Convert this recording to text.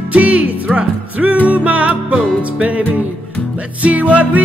Teeth right through my bones, baby. Let's see what we